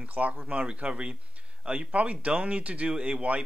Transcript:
ClockworkMod Recovery. You probably don't need to do a wipe.